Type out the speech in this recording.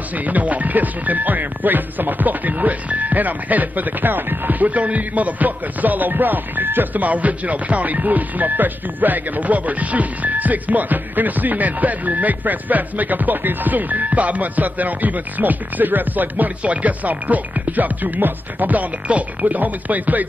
You know I'm pissed with them iron bracelets on my fucking wrist. And I'm headed for the county with only motherfuckers all around me. Dressed in my original county blues with my fresh new rag and my rubber shoes. 6 months in a cement bedroom, make friends fast, make a fucking soon. 5 months left, I don't even smoke cigarettes like money, so I guess I'm broke. Drop 2 months, I'm down to 4 with the homies playing spades.